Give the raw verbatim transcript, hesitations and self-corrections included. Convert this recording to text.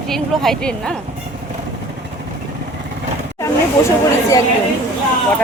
ট্রেনগুলো high train না, সামনে বসে পড়েছি একদম।